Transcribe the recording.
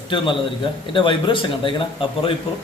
ഏറ്റവും നല്ലതായിരിക്കുക. ഇതിന്റെ വൈബ്രേഷൻ കണ്ടോ, ഇങ്ങനെ അപ്പുറം ഇപ്പുറം.